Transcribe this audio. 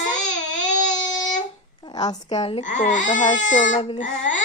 Askerlik bu orada her şey olabilir.